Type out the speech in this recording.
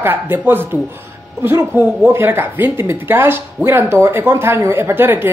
Depósito musurukhu woophiyereka 20 meticais, wira nto ekonthanyu epacereke.